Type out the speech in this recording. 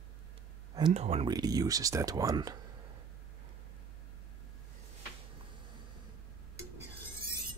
And no one really uses that one.